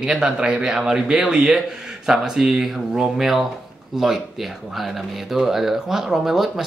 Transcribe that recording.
Ini kan tahun terakhirnya Amari Bailey ya, sama si Romel Lloyd ya, kalau namanya itu adalah, Romel Lloyd.